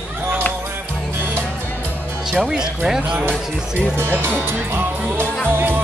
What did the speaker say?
She always grabs it when she sees it. That's so freaking cute.